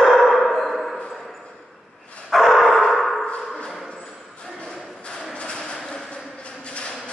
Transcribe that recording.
That's a good boy. Come here, boy. Come here, boy. Come here. Come here, come here, come here, come here, come here.